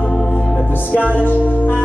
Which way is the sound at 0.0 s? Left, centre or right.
Left.